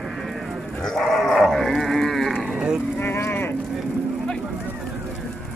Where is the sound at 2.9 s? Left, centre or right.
Left.